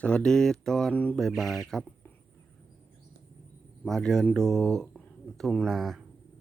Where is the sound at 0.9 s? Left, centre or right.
Left.